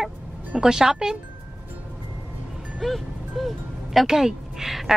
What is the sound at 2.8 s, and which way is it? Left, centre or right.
Music, centre.